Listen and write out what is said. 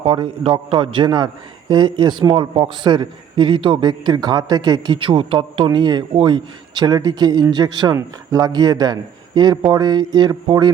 পরে ডক্টর জেনার স্মল পক্সের পীড়িত ব্যক্তির ঘা থেকে কিছু তত্ত্ব নিয়ে ওই ছেলেটিকে ইঞ্জেকশন লাগিয়ে দেন। এরপরে এর।